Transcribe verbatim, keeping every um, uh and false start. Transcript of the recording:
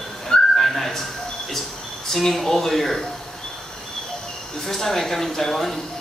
uh, by night. It's singing all the year. The first time I come in Taiwan,